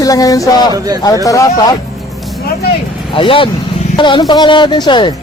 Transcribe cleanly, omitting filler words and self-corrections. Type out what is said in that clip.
Sila ngayon sa Altaraza. Ayan. Anong pangalan natin, sir?